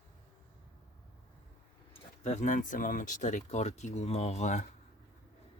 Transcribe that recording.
We wnęce mamy 4 korki gumowe.